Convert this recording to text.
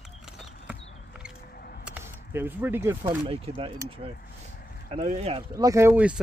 It was really good fun making that intro. And yeah, like I always